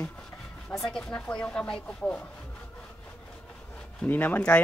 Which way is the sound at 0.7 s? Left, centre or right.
Centre.